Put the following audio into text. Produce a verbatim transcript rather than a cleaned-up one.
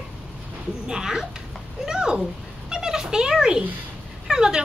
Nap? No, I met a fairy. Her mother